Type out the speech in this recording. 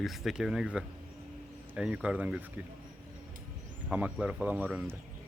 Üstteki ev ne güzel. En yukarıdan gözüküyor. Hamakları falan var önünde.